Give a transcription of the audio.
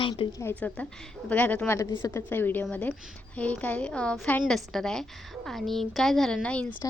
काहीतरी घ्यायचं होतं. बघा, आता तुम्हाला दिसतच आहे व्हिडिओमध्ये. हे काय फॅन डस्टर आहे. आणि काय झालं ना, इन्स्टा.